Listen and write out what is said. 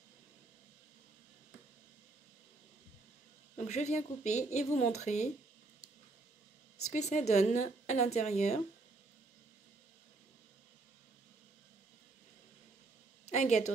Donc je viens couper et vous montrer ce que ça donne à l'intérieur. Un gâteau.